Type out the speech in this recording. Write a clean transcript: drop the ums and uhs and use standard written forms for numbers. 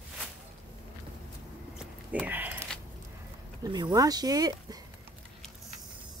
There. Let me wash it.